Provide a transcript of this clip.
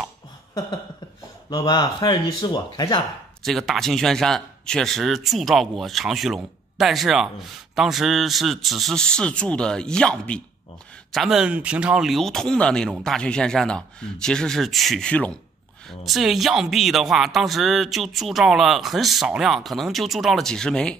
老板，还是你识货，开价吧。这个大清轩山确实铸造过长须龙，但是啊，当时是只是试铸的样币。咱们平常流通的那种大清轩山呢，其实是曲须龙。这样币的话，当时就铸造了很少量，可能就铸造了几十枚。